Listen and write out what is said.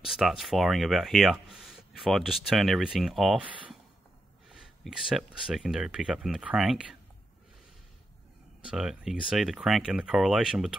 Starts firing about here. If I just turn everything off, except the secondary pickup and the crank, so you can see the crank and the correlation between.